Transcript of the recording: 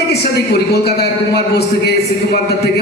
অনেকের সাথেই করি, কলকাতার কুমার বোস থেকে, শ্রীকুমার দা থেকে।